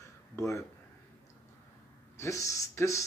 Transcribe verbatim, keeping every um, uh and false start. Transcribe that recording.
But this, this.